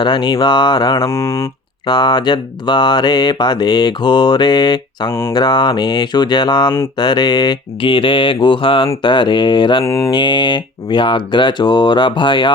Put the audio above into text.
निवारणं। राजद्वारे पदे घोरे सङ्ग्रामेषु जलान्तरे गिरे गुहान्तरे रण्ये व्याघ्रचोरभया।